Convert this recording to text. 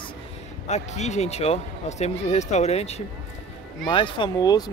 Aqui, gente, ó, nós temos o restaurante mais famoso,